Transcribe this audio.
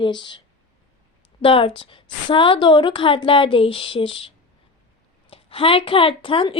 4. Sağa doğru kartlar değişir. Her karttan